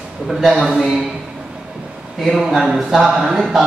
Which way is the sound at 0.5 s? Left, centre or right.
Centre.